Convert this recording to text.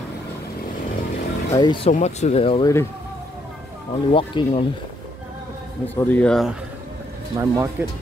I ate so much today already. Only walking on for the night market.